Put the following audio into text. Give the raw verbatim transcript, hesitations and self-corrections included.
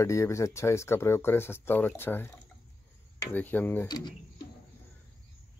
D A P से अच्छा है, इसका प्रयोग करें, सस्ता और अच्छा है। देखिए हमने।